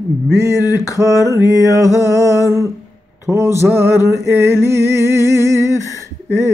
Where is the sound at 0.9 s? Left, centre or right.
Right.